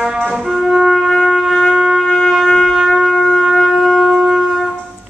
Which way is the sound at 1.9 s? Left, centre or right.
Centre.